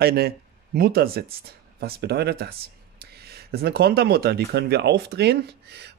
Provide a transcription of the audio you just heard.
eine Mutter sitzt. Was bedeutet das? Das ist eine Kontermutter, die können wir aufdrehen.